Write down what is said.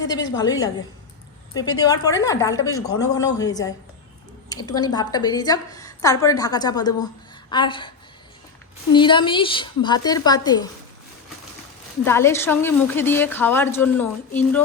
খেতে বেশ ভালোই লাগে। পেঁপে দেওয়ার পরে না ডালটা বেশ ঘন ঘন হয়ে যায়। একটুখানি ভাপটা বেরিয়ে যাক, তারপরে ঢাকা চাপা দেবো। আর নিরামিষ ভাতের পাতে ডালের সঙ্গে মুখে দিয়ে খাওয়ার জন্য ইন্দ্র।